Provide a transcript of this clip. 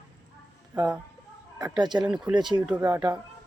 তা একটা চ্যানেল খুলেছি ইউটিউবে, ওটা।